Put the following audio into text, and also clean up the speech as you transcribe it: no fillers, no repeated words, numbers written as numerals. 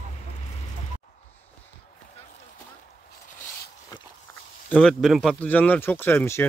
Evet, benim patlıcanlar çok sevmiş ya.